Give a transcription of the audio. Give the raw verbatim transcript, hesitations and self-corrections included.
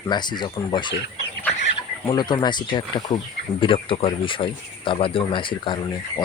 Massey যখন বসে, মূলত ম্যাসিটা একটা খুব বিরক্তকর বিষয়, তা বাদেও ম্যাসির কারণে।